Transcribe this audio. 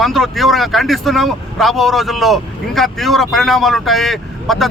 అందరూ తీవ్రంగా ఖండిస్తున్నాము. రాబో రోజుల్లో ఇంకా తీవ్ర పరిణామాలు ఉంటాయి.